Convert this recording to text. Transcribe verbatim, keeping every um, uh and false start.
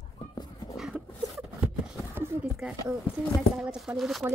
इसमें किसका, इसमें भी गाइस साहिब का चप्पल है। जो कॉलेज।